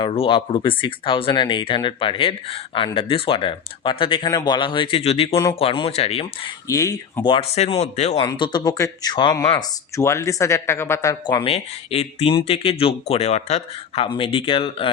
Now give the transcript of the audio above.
Of ₹6,800 per head under this order. অর্থাৎ এখানে বলা হয়েছে, যদি কোনো কর্মচারী এই বর্ষের মধ্যে অন্ততপক্ষে 6 মাস 44,000 টাকা বা তার কমে এই তিনটেকে যোগ করে, অর্থাৎ মেডিকেল।